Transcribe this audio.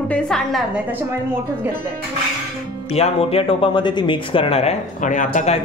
कुठे सांडणार नाही, त्याच्यामुळे मोठंच घेतलंय. या मोठ्या टोपामध्ये ती मिक्स करणार आहे. आणि आता काय?